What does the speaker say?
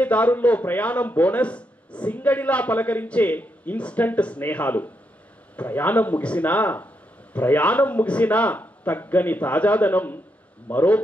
దారుల్లో ప్రయాణం బోనస్, సింగడిలా పలకరించే ఇన్స్టంట్ స్నేహాలు. ప్రయాణం ముగిసినా తగ్గని తాజాదనం మరో.